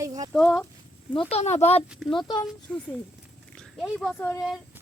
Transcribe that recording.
তো নতুন আবাদ নতুন সুচি এই বছরের।